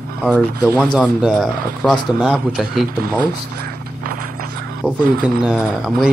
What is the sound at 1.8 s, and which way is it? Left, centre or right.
Speech, centre.